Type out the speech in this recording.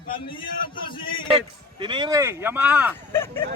Tenere, Yamaha.